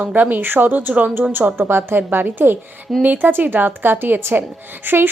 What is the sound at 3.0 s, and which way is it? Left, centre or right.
A woman's voice, right.